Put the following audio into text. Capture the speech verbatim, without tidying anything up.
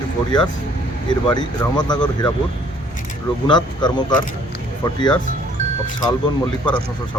Four years, এর বাড়ি রহমতনগর, হীরাপুর। রঘুনাথ কর্মকার, forty years, of Shalban Mallickpara, Asansol.